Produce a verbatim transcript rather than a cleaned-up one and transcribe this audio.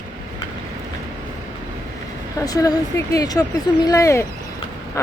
আসলে হয়েছে কি, সব কিছু মিলায়ে।